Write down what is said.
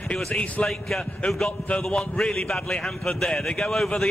It was Eastlake who got the one really badly hampered there. They go over the